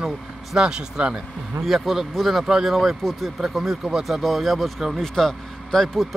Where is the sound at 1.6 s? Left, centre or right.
Centre.